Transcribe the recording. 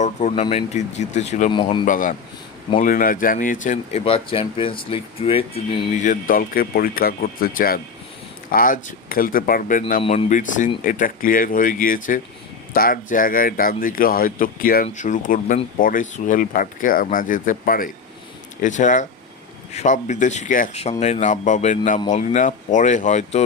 টুর্নামেন্টটি জিতেছিল মোহনবাগান। মলিনা জানিয়েছেন, এবার চ্যাম্পিয়ন্স লিগ 2-এ তিনি নিজের দলকে পরীক্ষা করতে চান। আজ খেলতে পারবেন না মনবীর সিং, এটা ক্লিয়ার হয়ে গিয়েছে। তার জায়গায় ডান দিকে হয়তো কিয়ান শুরু করবেন, পরে সুহেল ভাটকে আনা যেতে পারে। এছাড়া সব বিদেশিকে একসঙ্গে নামাবেন না মলিনা, পরে হয়তো।